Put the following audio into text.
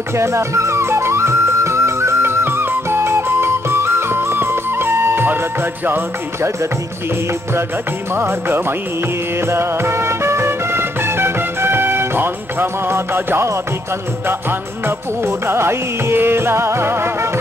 భరత జాతి జగతికి ప్రగతి మార్గమయ్యేలా, ఆంధ్రమాత జాతికంత అన్నపూర్ణ అయ్యేలా.